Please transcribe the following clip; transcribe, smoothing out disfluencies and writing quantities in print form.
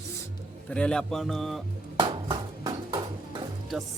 तर याला आपण.